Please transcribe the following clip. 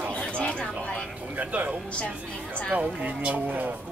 車站係同人都係好常平站。真係好遠㗎喎。